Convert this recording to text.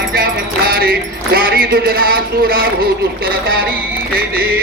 बंधारे वारी दुजना सुरा भो दुस्तर तारी. जय देव.